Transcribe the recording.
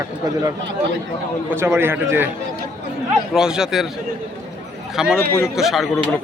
ঠাকুরগাঁ জেলার খোঁচাবাড়ি হাটে যে ক্রস জাতের খামার উপযুক্ত ষাঁড় গরুগুলো।